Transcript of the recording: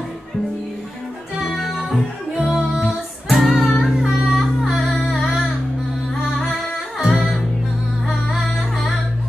Down your spine.